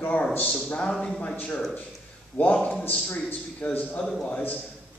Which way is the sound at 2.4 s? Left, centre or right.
Left.